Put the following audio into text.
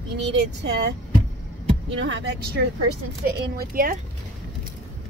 You needed to, you know, have extra person sit in with you.